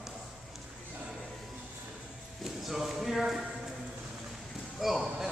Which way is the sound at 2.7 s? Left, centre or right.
Centre.